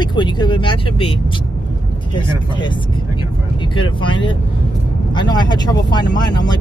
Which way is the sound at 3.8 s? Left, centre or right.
Centre.